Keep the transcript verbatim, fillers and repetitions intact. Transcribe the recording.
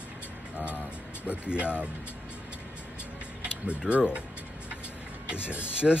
Um, but the um, Maduro is just